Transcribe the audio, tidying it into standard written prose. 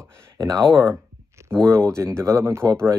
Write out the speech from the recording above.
In our world, in development cooperation,